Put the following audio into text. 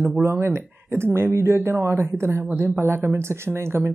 පුළුවන් වෙන්නේ. ඉතින් මේ වීඩියෝ එක ගැන ඔයාලට හිතෙන හැමදේම පල්ලෙහා කමෙන්ට් සෙක්ෂන් එකෙන් කමෙන්ට්.